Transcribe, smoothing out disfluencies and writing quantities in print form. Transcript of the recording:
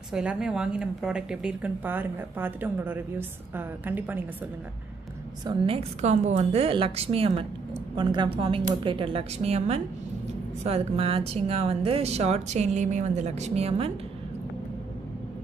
So எல்லாருமே வாங்கி நம்ம ப்ராடக்ட் எப்படி இருக்குன்னு பாருங்கள். பார்த்துட்டு உங்களோட ரிவ்யூஸ் கண்டிப்பாக நீங்கள் சொல்லுங்கள். So next combo வந்து லக்ஷ்மி அம்மன், 1 gram forming gold plated Lakshmi Amman. So அதுக்கு மேட்சிங்காக வந்து ஷார்ட் செயின்லேயுமே வந்து லக்ஷ்மி அம்மன்.